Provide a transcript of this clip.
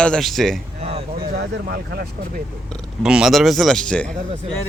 আসছে, বড় জাহাজের মাল খালাস করবে এতে। মাদার ভেসেল আসছে।